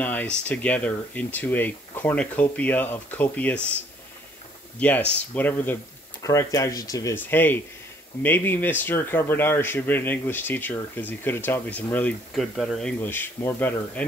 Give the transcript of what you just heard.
Together into a cornucopia of copious, yes, whatever the correct adjective is. Hey, maybe Mr. Carbonara should have been an English teacher because he could have taught me some really good, better English, more better.